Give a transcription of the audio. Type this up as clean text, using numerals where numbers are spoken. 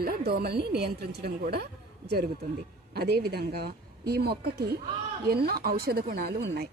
దోమల్ని నియంత్రించడం కూడా జరుగుతుంది. అదేవిధంగా ఈ మొక్కకి ఎన్నో ఔషధ గుణాలు ఉన్నాయి.